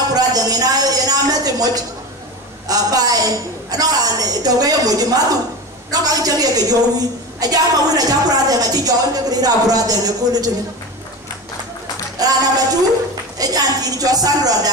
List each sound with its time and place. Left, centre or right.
0.1 s a sound: right
2.7 s a woman's voice: right
12.2 s a woman's voice: right